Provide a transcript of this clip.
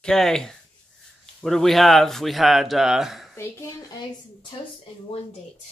Okay, what did we have? We had bacon, eggs, and toast, and one date.